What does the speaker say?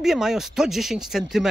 Obie mają 110 cm.